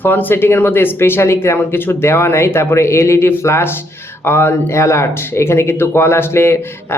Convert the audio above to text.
Phone সেটিংয়ের মধ্যে specially তেমন কিছু দেওয়া নাই। তারপরে LED flash all alert, এখানে কিন্তু কল আসলে